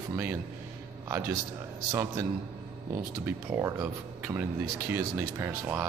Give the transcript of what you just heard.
For me, and I just, something wants to be part of coming into these kids and these parents' lives.